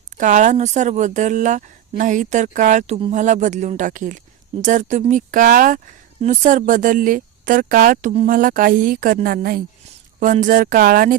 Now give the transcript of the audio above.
काळानुसार बदलला नाही तर काळ तुम्हाला बदलून टाकेल. जर तुम्ही काळानुसार बदलले तर काळ तुम्हाला काहीही करणार नाही, पण जर काळाने.